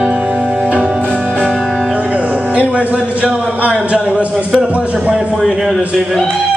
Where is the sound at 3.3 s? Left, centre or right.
Centre.